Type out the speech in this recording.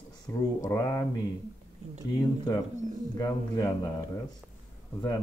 Through rami interganglionares, then